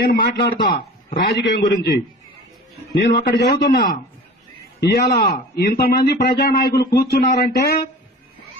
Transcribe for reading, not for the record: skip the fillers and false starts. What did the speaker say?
నేను మాట్లాడతా రాజకీయం గురించి. నేను ఒక్కటి చెబుతున్నా, ఇవాళ ఇంతమంది ప్రజానాయకులు కూర్చున్నారంటే.